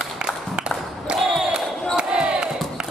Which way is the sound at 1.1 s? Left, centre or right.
Centre.